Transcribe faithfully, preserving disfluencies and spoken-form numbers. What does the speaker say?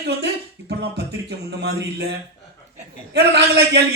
வந்து இப்பெல்லாம் பத்திரிக்கை முன்ன மாதிரி இல்ல. ஏன்னா நாங்களாம் கேள்வி.